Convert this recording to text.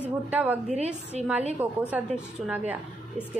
भुट्टा व गिरीश श्रीमाली को कोषाध्यक्ष चुना गया। इसके